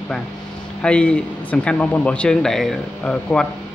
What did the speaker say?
បាទហើយសំខាន់បងប្អូនរបស់យើងដែលគាត់។